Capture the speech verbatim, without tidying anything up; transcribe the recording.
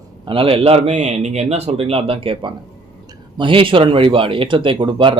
அதனால் எல்லாருமே நீங்கள் என்ன சொல்கிறீங்களோ அதான் கேட்பாங்க. மகேஸ்வரன் வழிபாடு ஏற்றத்தை கொடுப்பார்.